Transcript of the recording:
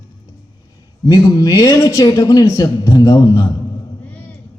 మీకు మేలు చేయుటకు నేను సిద్ధంగా ఉన్నాను.